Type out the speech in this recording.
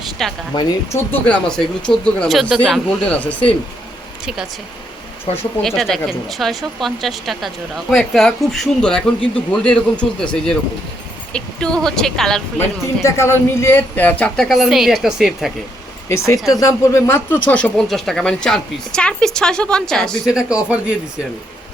টাকা। মানে 14 গ্রাম আছে এগুলো, 14 গ্রাম আছে। সেম 14 গ্রাম। গোল্ডের আছে, সেম। ঠিক আছে। এটা 650 টাকা দেখেন, জোড়া। 650 টাকা জোড়া। একটা খুব সুন্দর, এখন কিন্তু গোল্ড এরকম চলতেছে যেরকম একটু হচ্ছে কালারফুলের মধ্যে। মানে তিনটা কালার মিলিয়ে, চারটা কালার মিলিয়ে একটা সেট থাকে। এই সেটটার দাম পড়বে মাত্র 650 টাকা, মানে 4 পিস। 4 পিস 650। 4 piece, এটা একটা অফার দিয়ে দিছি আমি।